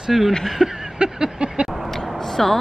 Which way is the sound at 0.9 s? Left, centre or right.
Right.